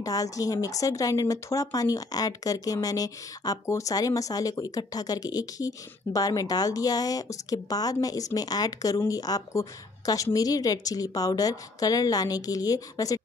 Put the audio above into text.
डाल दिए हैं मिक्सर ग्राइंडर में। थोड़ा पानी ऐड करके मैंने आपको सारे मसाले को इकट्ठा करके एक ही बार में डाल दिया है। उसके बाद मैं इसमें ऐड करूँगी आपको Kashmiri red chilli powder colour लाने के लिए। वैसे।